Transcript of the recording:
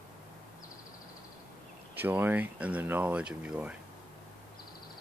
Joy and the knowledge of joy.